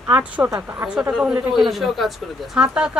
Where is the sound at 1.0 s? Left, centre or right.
Centre.